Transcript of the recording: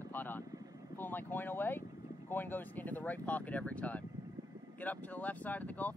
Putt on. Pull my coin away. Coin goes into the right pocket every time. Get up to the left side of the golf.